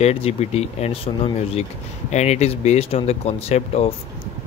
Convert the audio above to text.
ChatGPT and Suno Music, and it is based on the concept of